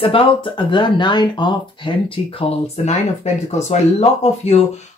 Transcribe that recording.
About the Nine of Pentacles, the Nine of Pentacles. So a lot of you